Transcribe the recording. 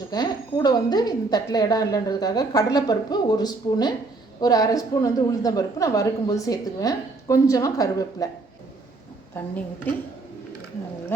இருக்கேன். கூட வந்து இந்த தட்டில் இடம் இல்லைன்றதுக்காக கடலைப்பருப்பு ஒரு ஸ்பூனு, ஒரு அரை ஸ்பூன் வந்து உளுத்தம்பருப்பு நான் வறுக்கும்போது சேர்த்துக்குவேன். கொஞ்சமாக கருவேப்பிலை, தண்ணி ஊற்றி நல்லா.